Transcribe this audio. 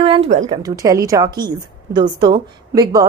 And welcome to Telly Talkies. दोस्तों, big boss.